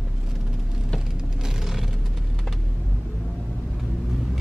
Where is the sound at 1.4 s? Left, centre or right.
Centre.